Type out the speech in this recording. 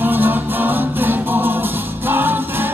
Cantemos, cantemos.